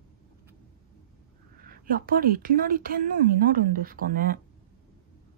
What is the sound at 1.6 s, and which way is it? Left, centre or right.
A woman's voice, right.